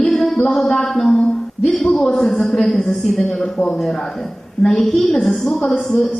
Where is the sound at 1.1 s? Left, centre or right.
Centre.